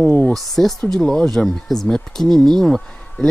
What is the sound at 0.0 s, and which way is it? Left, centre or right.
Speech, left.